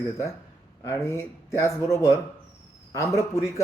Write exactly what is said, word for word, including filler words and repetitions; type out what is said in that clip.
देत आहे. आणि त्याचबरोबर आम्रपुरी.